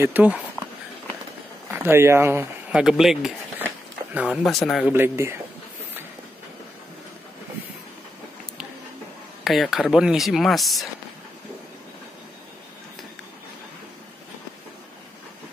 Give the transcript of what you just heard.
Itu ada yang ngagebleg. Naon bahasa ngagebleg deh. Kayak karbon ngisi emas.